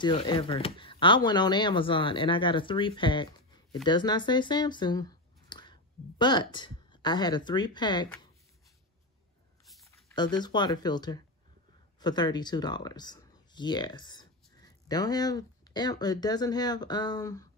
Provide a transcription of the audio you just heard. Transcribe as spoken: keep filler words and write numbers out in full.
Deal ever. I went on Amazon and I got a three pack. It does not say Samsung, but I had a three pack of this water filter for thirty-two dollars. Yes. Don't have, it doesn't have um.